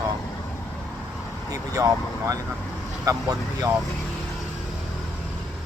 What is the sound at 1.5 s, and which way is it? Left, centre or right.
Speech, right.